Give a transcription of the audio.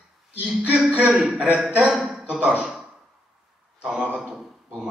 2 көн рәттән тоташ тамагы тук.